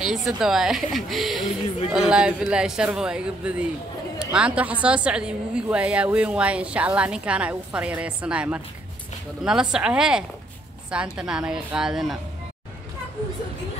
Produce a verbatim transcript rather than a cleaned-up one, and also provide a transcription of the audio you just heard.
Xiisada waaye, wallaahi bilaahi, Sharma waa iga badiyey. Maanta waxa soo socda iyo webiga waa yaa weyn waaye. Insha Allah ninkaana igu faryareysanayo. Marka nala soco hee, saantana anaga qaadana.